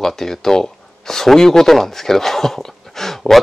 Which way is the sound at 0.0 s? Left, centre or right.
Centre.